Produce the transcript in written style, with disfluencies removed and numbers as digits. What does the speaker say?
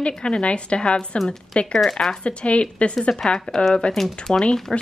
It kind of nice to have some thicker acetate. This is a pack of I think 20 or